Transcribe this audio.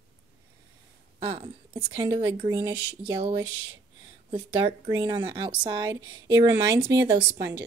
It's kind of a greenish, yellowish with dark green on the outside. It reminds me of those sponges.